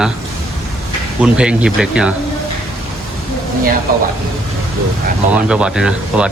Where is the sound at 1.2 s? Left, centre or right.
Centre.